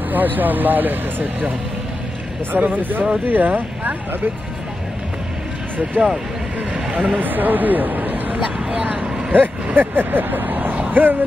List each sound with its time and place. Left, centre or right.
0.1 s speech: right
2.5 s speech: right
6.7 s speech: right
7.2 s speech: right